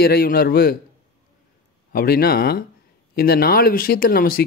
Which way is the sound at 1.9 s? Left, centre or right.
Left.